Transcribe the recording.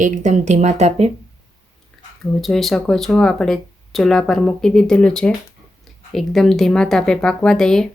એકદમ ધીમા તાપે. તો જોઈ શકો છો, આપણે ચૂલા પર મૂકી દીધેલું છે. એકદમ ધીમા તાપે પાકવા દઈએ.